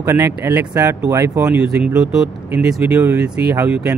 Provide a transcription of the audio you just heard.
Connect Alexa to iPhone using Bluetooth. In this video we will see how you can